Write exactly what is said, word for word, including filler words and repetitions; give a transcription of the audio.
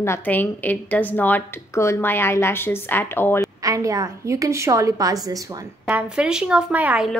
Nothing. It does not curl my eyelashes at all. And yeah, you can surely pass this one. I'm finishing off my eye look.